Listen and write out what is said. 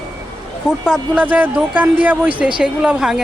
ফুটপাতগুলো যে দোকান দিয়ে বইছে সেগুলো ভাঙে।